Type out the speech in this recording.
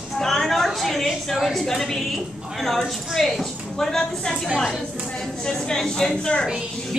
It's got an arch in it, so it's going to be an arch bridge. What about the second one? Suspension. Third.